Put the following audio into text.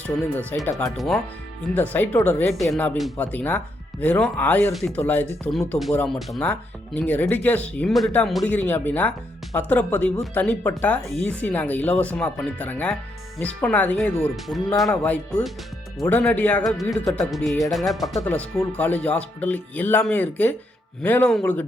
வந்து இந்த சைட்டை காட்டுவோம். இந்த சைட்டோட ரேட்டு என்ன அப்படின்னு பார்த்தீங்கன்னா வெறும் 1999 ரூபா மட்டும்தான். நீங்கள் ரெடி கேஷ் இம்மிடியட்டாக முடிக்கிறீங்க அப்படின்னா பத்திரப்பதிவு தனிப்பட்டா ஈஸி நாங்கள் இலவசமாக பண்ணித்தரோங்க. மிஸ் பண்ணாதீங்க, இது ஒரு பொன்னான வாய்ப்பு. உடனடியாக வீடு கட்டக்கூடிய இடங்க. பக்கத்தில் school, college, hospital எல்லாமே இருக்குது. மேலும் உங்களுக்கு.